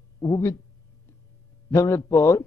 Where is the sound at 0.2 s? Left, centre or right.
Left.